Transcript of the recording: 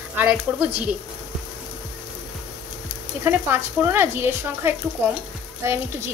আর add করবো জিরে। এখানে 5 ফোড়ন আর জিরের সংখ্যা একটু কম, তাই আমি একটু জিরে।